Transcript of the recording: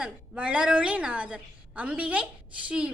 Valarolinathar, Ambigai Sri.